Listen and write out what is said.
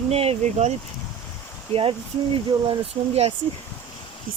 Ne ve garip diğer bütün videolarına son gelsin.